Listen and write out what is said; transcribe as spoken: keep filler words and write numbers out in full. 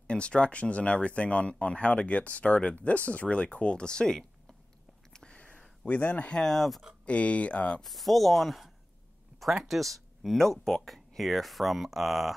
instructions and everything on, on how to get started. This is really cool to see. We then have a uh, full-on practice notebook here from uh,